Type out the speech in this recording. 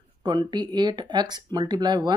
28x multiply 1।